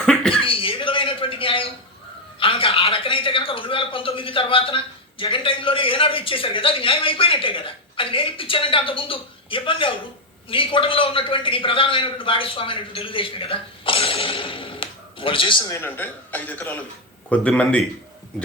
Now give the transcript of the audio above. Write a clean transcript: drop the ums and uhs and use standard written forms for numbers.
ఇది ఏ విధమైనటువంటి న్యాయం? ఆమెకు ఆ రకనైతే కనుక 2019 తర్వాతన జగన్ టైంలోనే ఏనాడు ఇచ్చేశారు కదా, అది న్యాయం అయిపోయినట్టే కదా. అది నేను ఇప్పించానంటే అంతకుముందు ఇబ్బంది ఎవరు? నీ కూటమిలో ఉన్నటువంటి నీ ప్రధానమైనటువంటి భాగస్వామి అయినటువంటి తెలుగుదేశమే కదా. వాళ్ళు చేసింది ఏంటంటే 5 ఎకరాలు. కొద్దిమంది.